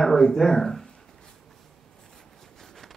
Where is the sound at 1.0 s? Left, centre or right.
Centre.